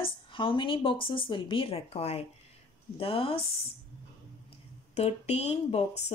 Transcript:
How many boxes will be required? Thus, 13 boxes.